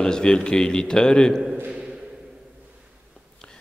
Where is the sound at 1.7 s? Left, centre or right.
Right.